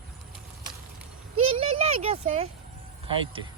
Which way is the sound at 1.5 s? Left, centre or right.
Centre.